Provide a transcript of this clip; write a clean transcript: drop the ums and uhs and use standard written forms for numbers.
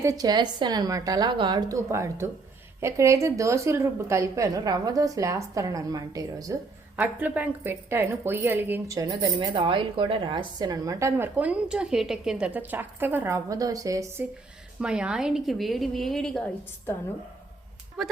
అయితే చేస్తానమాట. అలాగ ఆడుతూ పాడుతూ ఎక్కడైతే దోశలు రుబ్బు కలిపానో రవ్వ దోశలు వేస్తాను అనమాట. ఈరోజు అట్లు పెంక పెట్టాను, పొయ్యి వెలిగించాను, దాని మీద ఆయిల్ కూడా రాసాను అనమాట. అది మరి కొంచెం హీట్ ఎక్కిన తర్వాత చక్కగా రవ్వ దోశ వేసి మా ఆయనకి వేడి వేడిగా ఇస్తాను. కాకపోతే.